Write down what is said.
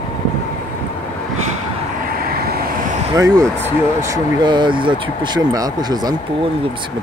Na gut, hier ist schon wieder dieser typische märkische Sandboden, so ein bisschen mit